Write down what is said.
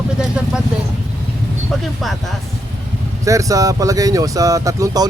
Confidential fund din, maging patas. Sir, sa palagay nyo, sa 3 taon